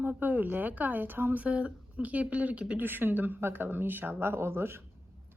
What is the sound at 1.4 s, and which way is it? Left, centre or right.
A woman's voice, right.